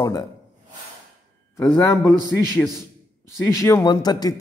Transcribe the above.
Order. For example, cesium 133.